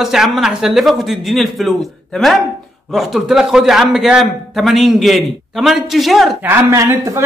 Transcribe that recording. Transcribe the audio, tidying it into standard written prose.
يا عم أنا هسلفك وتديني الفلوس، تمام؟ رحت قلت لك خد يا عم كام؟ 80 جنيه تمن التيشيرت يا عم. يعني انت فاكر.